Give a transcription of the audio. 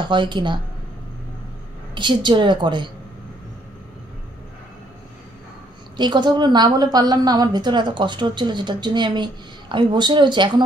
হয় কি না, কিসের জোরে করে। এই কথাগুলো না বলে পারলাম না, আমার ভেতরে এত কষ্ট হচ্ছিলো, যেটার জন্যই আমি বসে রয়েছি। এখনও।